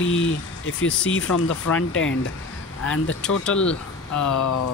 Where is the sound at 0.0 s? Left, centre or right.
Left.